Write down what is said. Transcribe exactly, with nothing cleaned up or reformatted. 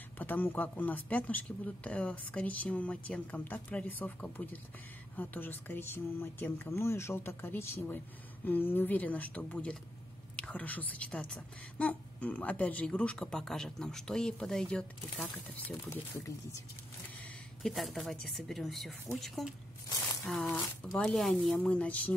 Потому как у нас пятнышки будут с коричневым оттенком, так прорисовка будет тоже с коричневым оттенком. Ну и желто-коричневый, не уверена, что будет хорошо сочетаться. Но, опять же, игрушка покажет нам, что ей подойдет и как это все будет выглядеть. Итак, давайте соберем все в кучку. А, валяние мы начнем.